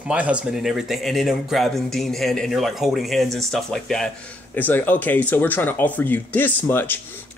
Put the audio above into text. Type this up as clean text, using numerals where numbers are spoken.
My husband and everything, and then I'm grabbing Dean's hand and they're like holding hands and stuff like that. It's like, okay, so we're trying to offer you this much.